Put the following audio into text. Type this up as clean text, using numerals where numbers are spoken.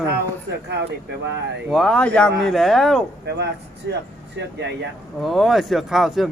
ข้าวเสือกข้าวนี่แปลว่า ว้ายังนี่แล้ว แปลว่าเชือกใยยักษ์ โอ้ยเสือกข้าวเสือก